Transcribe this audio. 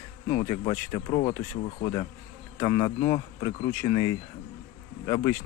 Ну, от як бачите, провод ось виходить. Там на дно прикручений обычный.